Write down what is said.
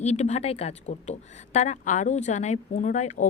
ইটভাটায় কাজ করত। তারা আরও জানায়, পুনরায়।